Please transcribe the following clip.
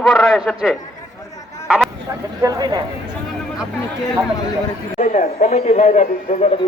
এসেছে। কমিটি ভাইরা।